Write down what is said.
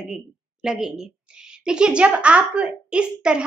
लगेंगे। देखिए, जब आप इस तरह